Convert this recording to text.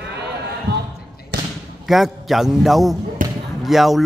Các trận đấu giao.